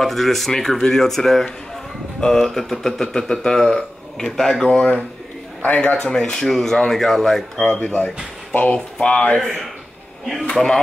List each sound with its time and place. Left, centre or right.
0.0 s speech: centre
4.6 s speech: left; by 7.6 s centre
7.8 s speech: centre
10.5 s speech: centre